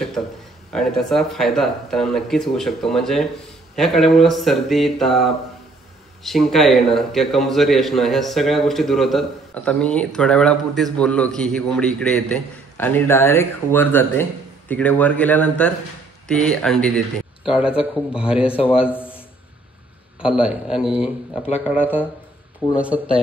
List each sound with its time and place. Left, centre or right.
0.7 s a man's voice: centre
18.5 s a man's voice: centre
18.9 s a sound: centre
20.2 s a man's voice: centre